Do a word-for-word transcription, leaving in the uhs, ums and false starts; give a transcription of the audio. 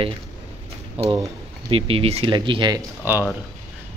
वो भी P V C लगी है और।